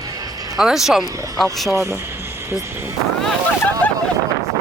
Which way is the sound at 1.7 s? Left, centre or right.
Right.